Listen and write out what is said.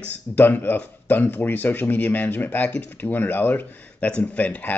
Done for you social media management package for $200. That's a fantastic.